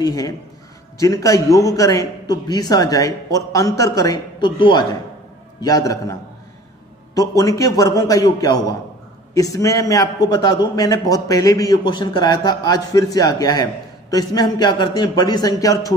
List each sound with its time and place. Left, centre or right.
0.0 s a man's voice: centre
7.2 s a man's voice: centre